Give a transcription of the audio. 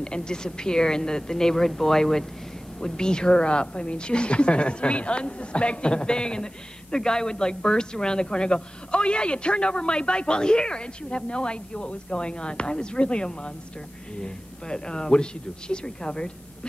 And disappear, and the neighborhood boy would beat her up. I mean, she was just a sweet, unsuspecting thing, and the guy would, like, burst around the corner and go, "Oh, yeah, you turned over my bike. Well, here!" And she would have no idea what was going on. I was really a monster. Yeah. But what does she do? She's recovered.